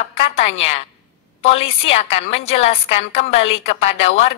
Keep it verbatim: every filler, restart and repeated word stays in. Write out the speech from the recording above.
Katanya, polisi akan menjelaskan kembali kepada warga.